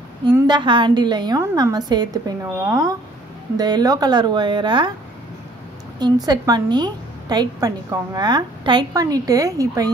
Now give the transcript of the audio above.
இந்த ஹேண்டிலையும் நம்ம சேர்த்து பின்னுவோம். இந்த எல்லோ கலர் ஒயரை இன்செர்ட் பண்ணி டைட் பண்ணிக்கோங்க. டைட் பண்ணிவிட்டு இப்போ